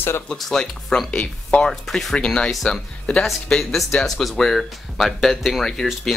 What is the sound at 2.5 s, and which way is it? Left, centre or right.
Speech, centre.